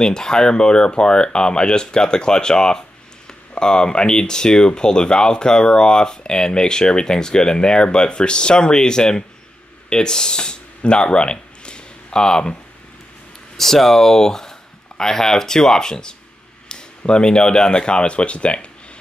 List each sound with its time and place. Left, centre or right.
0.0 s speech: left
13.6 s speech: centre; by 18.7 s left